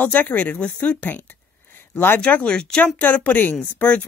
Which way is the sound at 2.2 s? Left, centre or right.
Left.